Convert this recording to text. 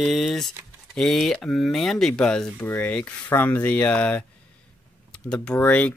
Is a Mandibuzz break from the break.